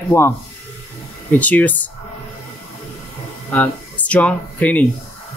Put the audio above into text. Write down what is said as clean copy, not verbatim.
One, we choose strong cleaning.